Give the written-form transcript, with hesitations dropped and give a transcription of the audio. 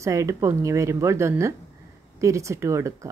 Side പൊങ്ങി വരുമ്പോൾ ഇതൊന്ന് തിരിച്ചിട്ട് കൊടുക്കുക.